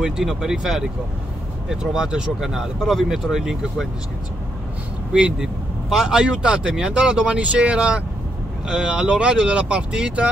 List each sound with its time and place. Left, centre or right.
0.0 s speech: centre
5.1 s speech: centre